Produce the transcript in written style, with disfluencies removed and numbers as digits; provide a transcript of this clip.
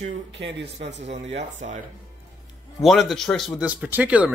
Two candy dispensers on the outside. One of the tricks with this particular